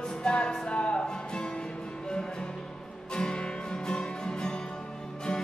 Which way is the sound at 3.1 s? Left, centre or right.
Left.